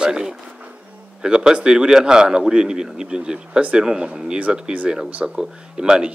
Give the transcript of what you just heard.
Rega pasiteri buriya nta hantu ahuriye n'ibintu nk'ibyo ngibyo. Pasiteri ni umuntu mwiza twizera gusa ko Imana.